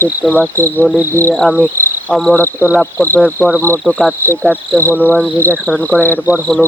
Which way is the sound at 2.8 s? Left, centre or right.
Left.